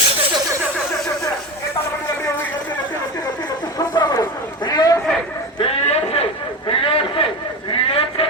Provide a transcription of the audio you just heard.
Left side, left side, left side.